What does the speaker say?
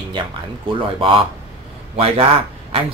Nhầm ảnh của loài bò. Ngoài ra, ăn.